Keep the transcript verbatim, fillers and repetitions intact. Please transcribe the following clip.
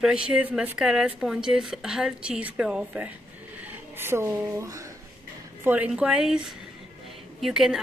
Brushes, mascara, sponges, हर चीज़ पे of है। So for inquiries you can.